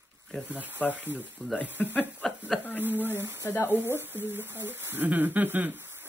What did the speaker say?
Сейчас нас пошлют куда-нибудь. А, не говорим. Тогда, о господи, вздыхали.